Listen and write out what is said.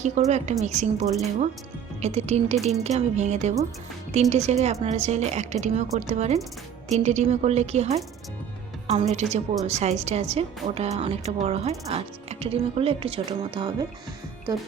কী করবো, একটা mixing bowl নেব। এতে তিনটে ডিমকে আমি ভেঙে দেব। তিনটে জায়গায় আপনারা চাইলে একটা ডিমেও করতে পারেন। তিনটে ডিমে করলে কি হয়, অমলেটের যে সাইজটা আছে ওটা অনেকটা বড় হয়, আর একটা ডিমে করলে একটু ছোটো মতো হবে। তো।